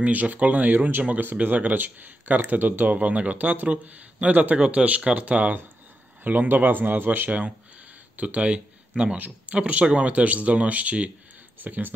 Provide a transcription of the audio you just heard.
Mi, że w kolejnej rundzie mogę sobie zagrać kartę do dowolnego teatru. No i dlatego też karta lądowa znalazła się tutaj na morzu. Oprócz tego mamy też zdolności z takim.